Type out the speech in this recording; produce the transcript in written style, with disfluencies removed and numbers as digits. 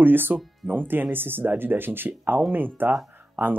Por isso, não tem a necessidade de a gente aumentar a